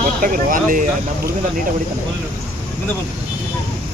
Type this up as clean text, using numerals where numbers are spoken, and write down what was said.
ಗೊತ್ತಾಗರು ಅಲ್ಲಿ ನಮ್ಮ ಹುಡುಗನ ನೀಟಾಗಿ ಹೊಡಿತಾನೆ. ಮುಂದೆ ಬನ್ನಿ.